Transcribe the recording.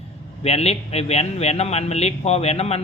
แหวนเล็กไอแหวนน้ำมันมันเล็กพอแหวนน้ำมัน